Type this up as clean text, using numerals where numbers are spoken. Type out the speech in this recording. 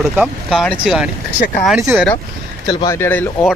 കൊടുക്കാം, പക്ഷെ കാണിച്ചു തരാം. ചിലപ്പോൾ അതിന്റെ ഇടയിൽ.